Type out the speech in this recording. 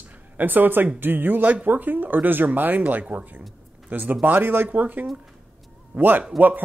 And so it's like, do you like working or does your mind like working? Does the body like working? What part